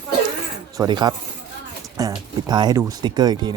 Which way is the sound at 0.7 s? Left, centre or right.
Centre.